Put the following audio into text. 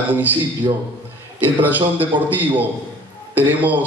Municipio, el playón deportivo, tenemos.